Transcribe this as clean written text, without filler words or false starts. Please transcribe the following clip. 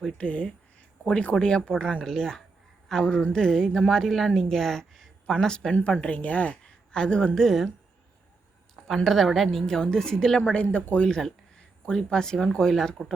போயிட்டு கோடி கோடியாக போடுறாங்க இல்லையா? அவர் வந்து இந்த மாதிரிலாம் நீங்கள் பணம் ஸ்பெண்ட் பண்ணுறீங்க, அது வந்து பண்ணுறத விட நீங்கள் வந்து சிதிலமடைந்த கோயில்கள், குறிப்பாக சிவன் கோயிலாக இருக்கட்டும்.